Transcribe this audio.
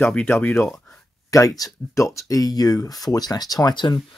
www.gate.eu/titan.